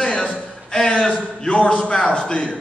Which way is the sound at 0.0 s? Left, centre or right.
Left.